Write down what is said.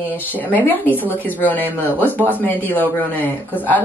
Shit, maybe I need to look his real name up. What's Bossman Dlow real name? Because I